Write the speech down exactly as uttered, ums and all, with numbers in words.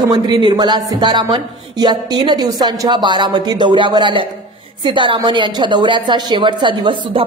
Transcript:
अर्थमंत्री निर्मला सीतारामन या तीन दिवसांच्या बारामती दौऱ्यावर आल्या. सीतारामन यांच्या दौऱ्याचा शेवटचा दिवस सुद्धा.